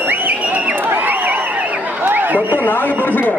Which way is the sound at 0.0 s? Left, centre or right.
Right.